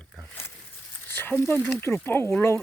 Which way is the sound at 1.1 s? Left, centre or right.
Left.